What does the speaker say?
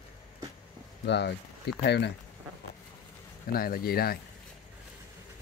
Rồi tiếp theo nè, cái này là gì đây?